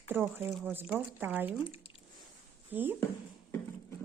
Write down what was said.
Трохи його збовтаю і.